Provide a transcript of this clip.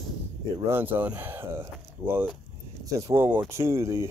It runs on, well, since World War II, the